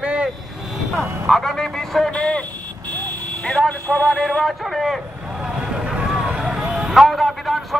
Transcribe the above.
আগামী 20শে মে বিধানসভা নির্বাচনে নওদা বিধানসভা।